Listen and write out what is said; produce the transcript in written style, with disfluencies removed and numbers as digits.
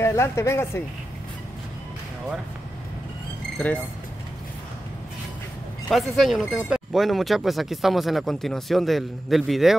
Adelante, véngase. Ahora. Tres. Pase, señor, no tengo pena. Bueno, muchachos, pues aquí estamos en la continuación del video.